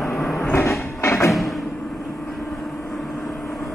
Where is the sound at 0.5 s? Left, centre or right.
Left.